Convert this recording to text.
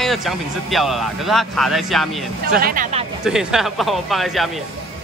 那个奖品是掉了啦，可是它卡在下面，我来拿大奖。对，他帮我放在下面。